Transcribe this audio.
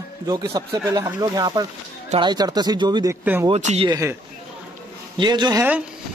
जो कि सबसे पहले हम लोग यहाँ पर चढ़ाई चढ़ते से जो भी देखते हैं वो चीज़ ये है। ये जो है।